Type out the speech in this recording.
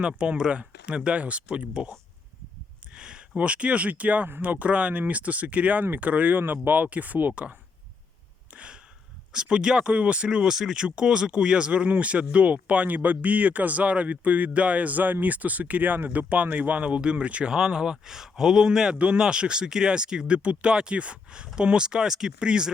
Помре, не дай Господь Бог. Важке життя окраїни міста Сокирян, мікрорайона Балки Флока. З подякою Василю Васильовичу Козику я звернувся до пані Бабі, яка зараз відповідає за місто Сокиряни, до пана Івана Володимировича Гангала. Головне, до наших сокирянських депутатів по москальськи.